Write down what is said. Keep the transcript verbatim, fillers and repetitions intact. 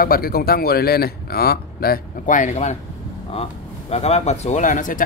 Bật cái công tắc nguồn này lên này. Đó, đây, nó quay này các bác này. Đó. Và các bác bật số là nó sẽ chạy.